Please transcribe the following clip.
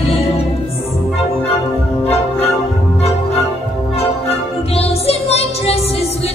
Girls in white dresses.